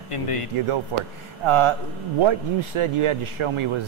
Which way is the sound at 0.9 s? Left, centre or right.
Right.